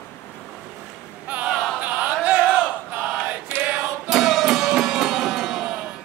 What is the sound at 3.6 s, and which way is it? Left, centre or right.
Music, right.